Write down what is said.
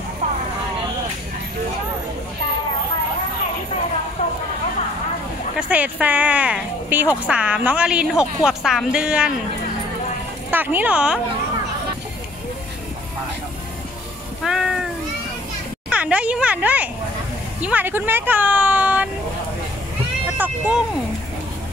เกษตรแฟร์ปี 63 น้องอลิน 6 ขวบ 3 เดือน ตักนี้เหรอ ว้าว หวานด้วยยิ้มหวานด้วย ยิ้มหวานให้คุณแม่ก่อน มาตกกุ้ง